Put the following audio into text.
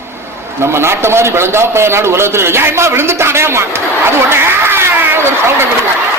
நம்ம நாட்டை மாதிரி விளங்கா பைய நாடு உலகத்துல ஏம்மா விழுந்துட்டானேம்மா, அது உடனே ஒரு சவுண்டை கொடுங்க.